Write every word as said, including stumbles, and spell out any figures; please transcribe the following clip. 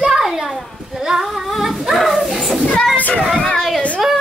La la la la la.